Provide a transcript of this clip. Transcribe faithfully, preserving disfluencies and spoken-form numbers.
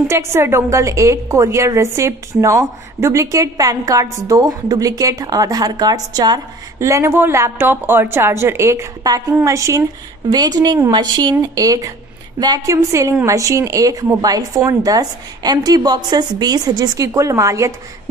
Intex dongle एक, courier receipt नौ, duplicate pan cards दो, duplicate आधार cards चार, लेनोवो लैपटॉप और चार्जर एक, पैकिंग मशीन, वेजनिंग मशीन एक, vacuum sealing machine एक, मोबाइल फोन दस, एम्प्टी बॉक्सेस बीस, जिसकी कुल मालियत।